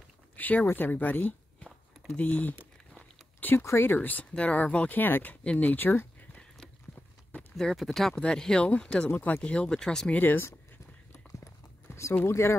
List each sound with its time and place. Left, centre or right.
0.4 s a sound: left
0.7 s speech: left
7.5 s speech: centre
10.2 s speech: left
11.3 s a sound: left
12.3 s speech: left